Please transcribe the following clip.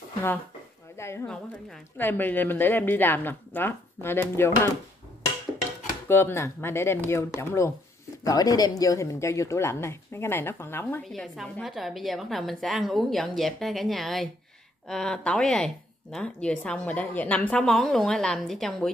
Ngon. Ở đây ngon quá cả nhà. Đây mì này mình để đem đi làm nè. Đó, mà đem vô ha. Cơm nè, mà để đem vô trỏng luôn. Gỏi để đem vô thì mình cho vô tủ lạnh này. Mấy cái này nó còn nóng á. Bây giờ xong hết rồi, bây giờ bắt đầu mình sẽ ăn uống dọn dẹp đó cả nhà ơi. Tối rồi. Đó, vừa xong rồi đó, giờ 5-6 món luôn á, làm chỉ trong buổi.